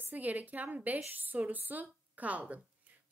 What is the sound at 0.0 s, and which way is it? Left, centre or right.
A woman's voice, right.